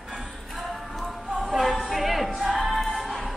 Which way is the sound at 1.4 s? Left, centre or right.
Centre.